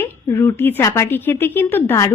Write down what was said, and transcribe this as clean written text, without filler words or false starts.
রুটি চাপাটি খেতে কিন্তু দারুণ।